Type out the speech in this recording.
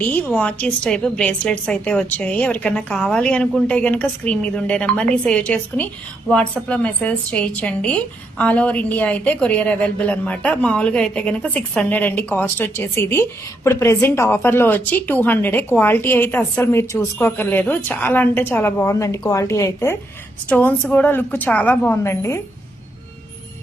Watches type bracelets అయితే వచ్చాయి. ఎవరికన్నా కావాలి అనుకుంటే కనుక స్క్రీన్ మీద ఉండే నెంబర్ని సేవ్ చేసుకుని వాట్సాప్లో మెసేజ్ చేయించండి. ఆల్ ఓవర్ ఇండియా అయితే కొరియర్ అవైలబుల్ అనమాట. మామూలుగా అయితే కనుక 600 అండి కాస్ట్ వచ్చేసి. ఇది ఇప్పుడు ప్రెసెంట్ ఆఫర్లో వచ్చి 200. క్వాలిటీ అయితే అస్సలు మీరు చూసుకోకర్లేదు. చాలా అంటే చాలా బాగుందండి క్వాలిటీ అయితే. స్టోన్స్ కూడా లుక్ చాలా బాగుందండి.